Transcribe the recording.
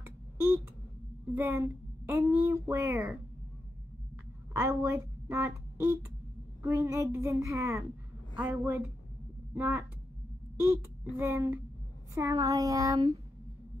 Eat them anywhere. I would not eat green eggs and ham. I would not eat them, Sam I am.